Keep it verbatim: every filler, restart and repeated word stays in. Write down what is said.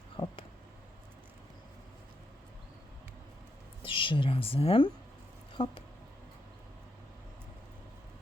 Hop. Trzy razem. Hop.